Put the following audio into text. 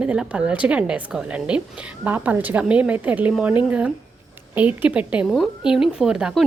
ఇలా పలచగా ఎండేసుకోవాలండి, బాగా పలచగా. మేమైతే ఎర్లీ మార్నింగ్ 8కి పెట్టాము, ఈవినింగ్ 4 దాకా.